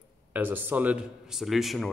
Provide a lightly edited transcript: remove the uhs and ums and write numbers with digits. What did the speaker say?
as a solid solution or